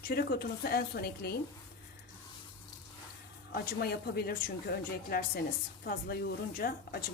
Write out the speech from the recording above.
Çörek otunuzu en son ekleyin. Acıma yapabilir çünkü önce eklerseniz. Fazla yoğurunca acıma.